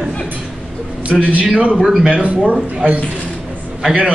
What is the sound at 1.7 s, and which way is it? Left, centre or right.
Speech, centre.